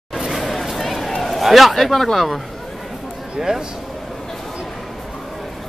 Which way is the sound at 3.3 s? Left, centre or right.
Centre.